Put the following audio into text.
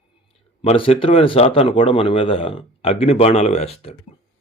మన శత్రువైన సాతాను కూడా మన మీద అగ్ని బాణాలు వేస్తాడు.